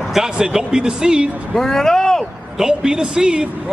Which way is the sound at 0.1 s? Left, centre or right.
Centre.